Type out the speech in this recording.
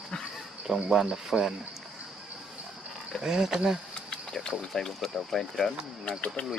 ចង់បានតែ fan អេទៅណា។ ចក្ខុវិស័យរបស់គាត់ទៅ fan ច្រើនអនាគតទៅលុយ។